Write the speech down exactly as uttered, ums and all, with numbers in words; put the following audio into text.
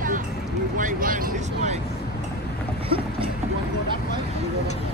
We way round this way. One go that way, one go that way.